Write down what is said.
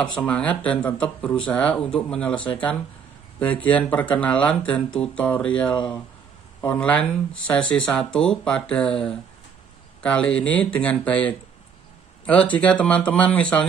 Semangat dan tetap berusaha untuk menyelesaikan bagian perkenalan dan tutorial online sesi 1 pada kali ini dengan baik. Jika teman-teman misalnya